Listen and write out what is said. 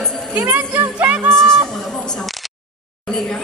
김현중 최고! 实现我的梦想。然。